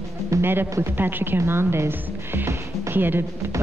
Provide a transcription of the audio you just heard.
Met up with Patrick Hernandez. He had a